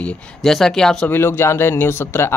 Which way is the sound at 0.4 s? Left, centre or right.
Centre.